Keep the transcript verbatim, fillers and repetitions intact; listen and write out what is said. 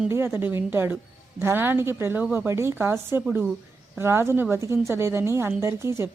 అతడు వింటాడు. ధనానికి ప్రలోభపడి కాశ్యపుడు రాజును బతికించలేదని అందరికీ చెప్తాడు.